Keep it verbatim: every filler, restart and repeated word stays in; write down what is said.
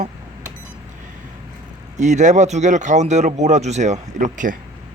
이 레버 두 개를 가운데로 몰아주세요. 이렇게.